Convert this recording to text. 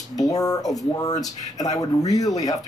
Blur of words, and I would really have to.